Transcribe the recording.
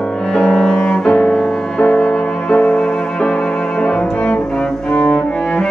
(no speech)